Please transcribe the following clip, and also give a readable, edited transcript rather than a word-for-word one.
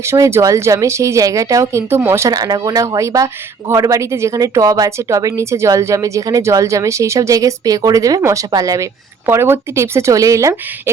সময় জল জমে, সেই জায়গাটাও কিন্তু মশার আনাগোনা হয়, বা ঘর বাড়িতে যেখানে টব আছে টবের নিচে জল জমে, যেখানে জল জমে সেই সব জায়গায় স্প্রে করে দেবে, মশা পালাবে। পরবর্তী টিপসে চলে এলাম।